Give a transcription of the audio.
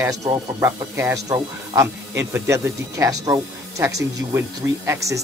Castro for rapper Castro. I'm infidelity Castro, taxing you in 3 X's.